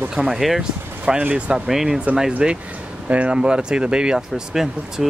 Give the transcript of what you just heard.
Go cut my hairs. Finally, it stopped raining. It's a nice day. And I'm about to take the baby out for a spin. 2,